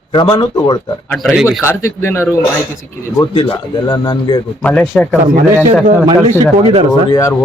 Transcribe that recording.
ಕ್ರಮನೂ ತಗೊಳ್ತಾರೆ. ಆ ಡ್ರೈವರ್ ಕಾರ್ತಿಕ್ ಏನಾದ್ರು ಮಾಹಿತಿ ಸಿಕ್ಕಿದೆ? ಗೊತ್ತಿಲ್ಲ, ಅದೆಲ್ಲ ನನ್ಗೆ ಗೊತ್ತಿಲ್ಲ. ಮಲೇಷ್ಯಾ ಕಳ್ಸಿದ್ದಾರೆ ಅಂತ. ಮಲೇಷ್ಯಾಕ್ಕೆ ಹೋಗಿದ್ದಾರೆ ಸರ್. ಅವ್ರು ಯಾರು?